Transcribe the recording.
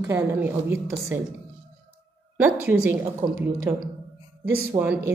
مكالمة أو يتصل. Not using a computer. This one.